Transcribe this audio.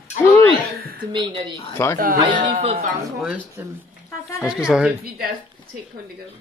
Nej, det mener de ikke. Tak. Har I lige fået banko? Ryste dem. Hvad skal så have? Det er fordi deres ting kun ligger.